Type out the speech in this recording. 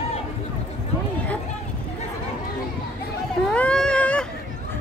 Ah!